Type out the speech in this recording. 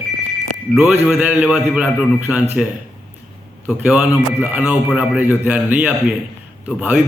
Dose વધારે લેવાથી પણ આટલું નુકસાન છે. તો કહેવાનો મતલબ, આના ઉપર આપણે જો ધ્યાન નહીં આપીએ તો ભાવિ.